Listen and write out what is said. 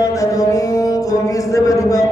اعتدوا منكم في السبت.